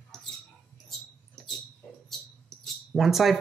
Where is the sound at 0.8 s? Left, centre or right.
Centre.